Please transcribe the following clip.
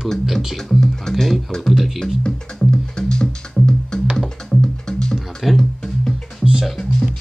Put a cube. Okay, I will put a cube. Okay, so.